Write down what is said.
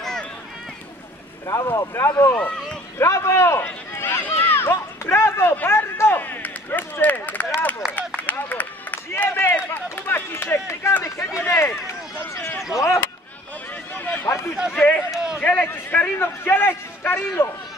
Brawo, brawo! Brawo! No, brawo, bardzo! Jeszcze, brawo, brawo! Żyjemy, Kuba Ciszek, biegamy, Kevinek! No! Bartuś, gdzie? Gdzie lecisz, Karino? Gdzie lecisz, Karino?